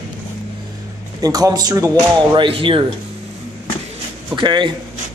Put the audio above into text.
And comes through the wall right here. Okay?